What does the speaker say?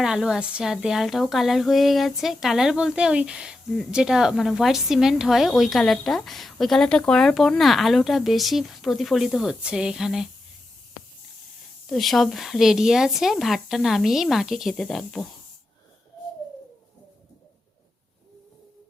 আলো আসছে। আর দেয়ালটাও কালার হয়ে গেছে। কালার বলতে ওই যেটা মানে হোয়াইট সিমেন্ট হয় ওই কালারটা করার পর না আলোটা বেশি প্রতিফলিত হচ্ছে এখানে। তো সব রেডি আছে, ভাতটা নামিয়েই মাকে খেতে ডাকবো।